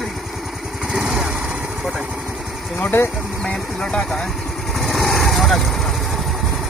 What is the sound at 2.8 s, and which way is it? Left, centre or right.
Speech, left.